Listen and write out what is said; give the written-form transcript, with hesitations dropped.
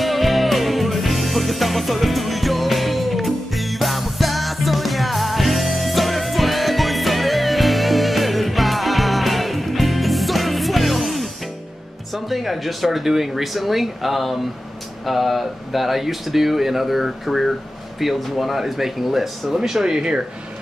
Porque estamos solo tú y yo y vamos a soñar sobre el fuego y sobre el mar. Sobre el fuego. Something I just started doing recently that I used to do in other career fields and whatnot is making lists. So let me show you here.